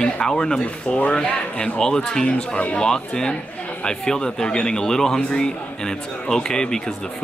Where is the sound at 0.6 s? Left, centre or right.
Left.